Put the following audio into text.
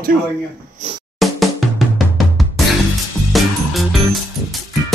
Two.